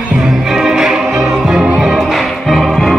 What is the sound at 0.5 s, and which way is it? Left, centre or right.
Music, centre.